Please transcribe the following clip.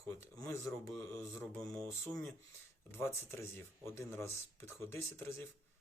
Ми зробимо у сумі 20 разів. Один раз підход 10 разів.